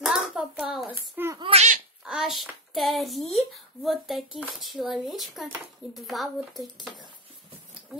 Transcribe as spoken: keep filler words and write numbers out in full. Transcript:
Нам попалось аж три вот таких человечка и два вот таких.